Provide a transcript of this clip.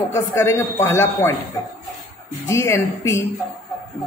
Focus करेंगे पहला point पे, GNP।